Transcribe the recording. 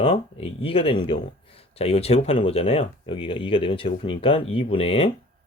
2가 되는 경우. 자, 이걸 제곱하는 거잖아요. 여기가 2가 되면 제곱하니까 2분의.